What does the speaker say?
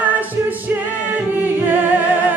Ощущение.